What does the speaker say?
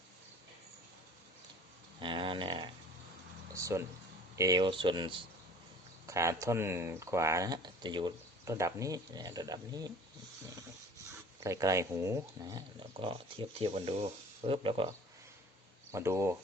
เนี่ย ส่วนเอวส่วน ขาท่อนขวานะฮะจะอยู่ระดับนี้ระดับนี้ ใกล้ๆหูนะฮะแล้วก็เทียบกันดูปึ๊บแล้วก็ มาดู